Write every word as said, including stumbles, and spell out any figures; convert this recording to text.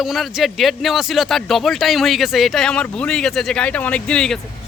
ওনার যে ডেট নেওয়া ছিল তার ডবল টাইম হয়ে গেছে, এটাই আমার ভুল হয়ে গেছে যে গাড়িটা অনেক দিন হয়ে গেছে।